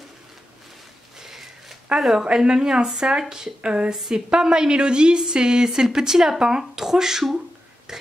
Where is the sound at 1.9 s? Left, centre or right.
Right.